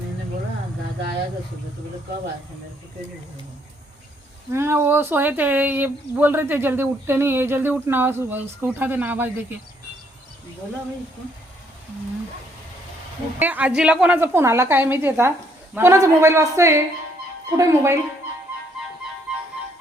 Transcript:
मैंने बोला, दादा आया था सुबह, तो बोले कब आया था, मेरे को क्यों नहीं बोला? हाँ, वो सोए थे. ये बोल रहे थे जल्दी उठते नहीं है, जल्दी उठना सुबह, उसको उठा देना आवाज देके. बोला भाई इसको. आजीला कोणाचा फोन आला काय माहिती आता. कोणाचा मोबाईल वाजतोय? कुठे मोबाईल?